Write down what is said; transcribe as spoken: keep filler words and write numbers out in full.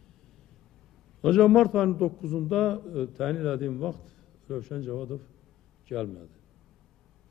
Ancaq mart ayının doqquzunda təyin elədiyim vaxt Rövşən Cavadov gəlmədi.